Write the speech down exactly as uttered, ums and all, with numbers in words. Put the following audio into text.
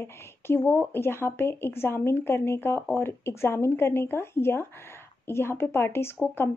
कि वो यहाँ पे एग्जामिन करने का और एग्जामिन करने का या यहाँ पे पार्टीज़ को कम।